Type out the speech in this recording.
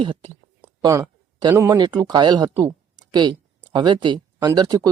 હતી, પણ તેનું મન એટલું ઘાયલ હતું કે હવે તે અંદરથી કોઈ.